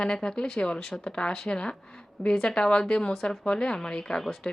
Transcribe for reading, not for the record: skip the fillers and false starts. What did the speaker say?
এখানে থাকলে সেই অলসতাটা আসে না। ভেজা টাওয়াল দিয়ে মোছার ফলে আমার এই কাগজটা।